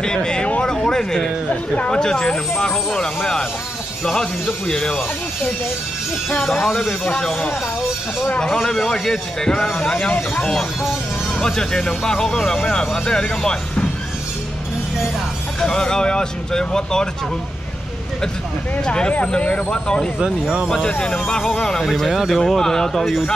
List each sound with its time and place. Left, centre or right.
0.0 s speech: centre
0.7 s a sound: centre
1.9 s speech: centre
6.6 s speech: centre
8.5 s speech: centre
10.8 s vehicle: centre
11.4 s speech: centre
15.6 s speech: centre
18.9 s speech: left
21.9 s speech: centre
22.5 s speech: centre